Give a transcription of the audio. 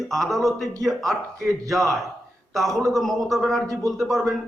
আদালতে গিয়ে আটকে যায়, তাহলে তো মমতা ব্যানার্জি বলতে পারবেন।